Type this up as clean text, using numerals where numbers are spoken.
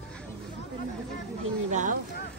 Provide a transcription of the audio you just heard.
Hingirao.